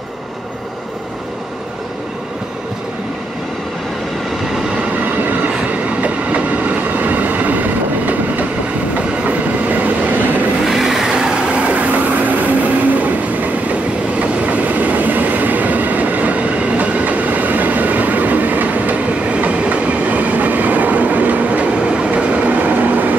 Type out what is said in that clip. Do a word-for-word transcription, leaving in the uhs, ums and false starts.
(no speech)